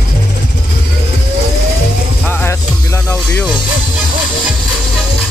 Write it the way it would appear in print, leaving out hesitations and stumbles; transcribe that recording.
AS9 Audio.